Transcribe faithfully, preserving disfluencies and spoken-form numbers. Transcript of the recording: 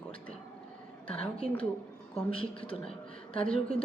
করতে। তারাও কিন্তু কম শিক্ষিত নয়, তাদেরও কিন্তু।